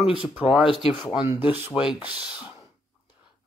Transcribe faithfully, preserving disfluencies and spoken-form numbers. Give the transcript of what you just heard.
Be surprised if on this week's